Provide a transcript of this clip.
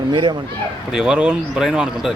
మీరేమంటున్నారు? ఇప్పుడు ఎవరు own brain అనుకుంటుంది.